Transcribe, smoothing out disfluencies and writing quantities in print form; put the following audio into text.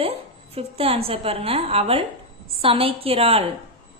Fifth answer பாருங்க, அவள் சமைக்கிறாள்.